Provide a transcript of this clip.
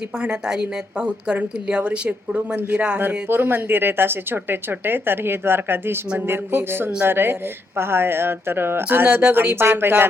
पाहण्यात आली नाहीत पाहूत, कारण किल्ल्यावर शेकडो मंदिरं आहेत. भरपूर मंदिर आहेत असे छोटे छोटे. तर हे द्वारकाधीश मंदिर खूप सुंदर आहे. पहा तर आज जुनं दगडी आमचंही बांधकाम.